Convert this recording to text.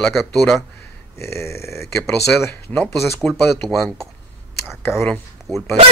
La captura, ¿qué procede? No, pues es culpa de tu banco. Ah, cabrón, culpa de